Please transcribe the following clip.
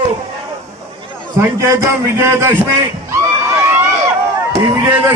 సంకేతం విజయదశమి. ఈ విజయదశమి.